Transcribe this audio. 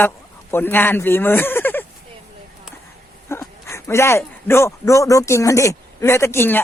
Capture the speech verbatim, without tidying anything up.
ผลงานฝีมือ ไม่ใช่ ดูดูดูกิ่งมันดิเหลือแต่กิ่งอะ